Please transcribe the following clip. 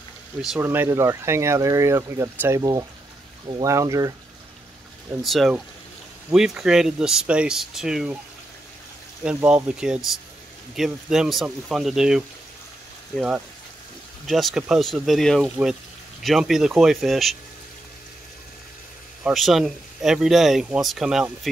We sort of made it our hangout area. We got a table, a lounger. And so we've created this space to involve the kids, give them something fun to do. You know, Jessica posted a video with Jumpy the koi fish. Our son every day wants to come out and feed.